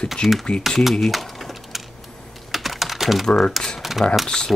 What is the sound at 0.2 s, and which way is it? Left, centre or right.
Speech, centre.